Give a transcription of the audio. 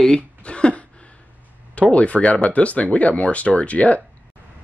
Totally forgot about this thing. We got more storage yet.